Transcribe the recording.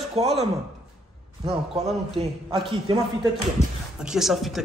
Cola, mano. Não, cola não tem. Aqui, tem uma fita aqui, ó. Aqui, essa fita.